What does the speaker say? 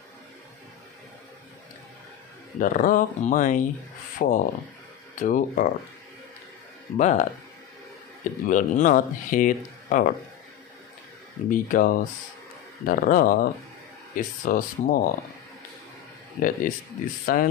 The rock may fall to earth, but it will not hit earth because the rock is so small that it descends.